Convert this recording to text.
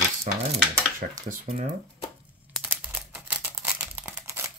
This side, we'll check this one out.